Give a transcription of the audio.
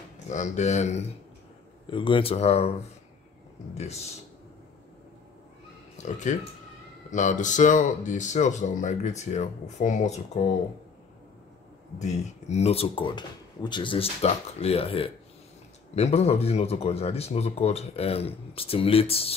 And then you're going to have this. Okay, now the cells that will migrate here will form what we call the notochord, which is this dark layer here. The importance of this notochord is that this notochord stimulates.